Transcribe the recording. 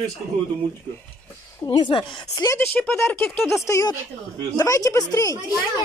Из какого-то мультика. Не знаю. Следующие подарки кто достает? Давайте быстрей.